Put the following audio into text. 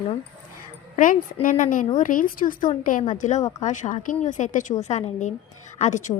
Friends, నిన్న నేను reels చూస్తూ ఉంటే మధ్యలో ఒక షాకింగ్ న్యూస్ అయితే చూశానండి. అది.